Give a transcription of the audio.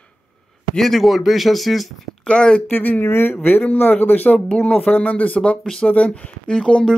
7 gol 5 asist. Gayet dediğim gibi verimli arkadaşlar. Bruno Fernandes'e bakmış zaten. İlk 11.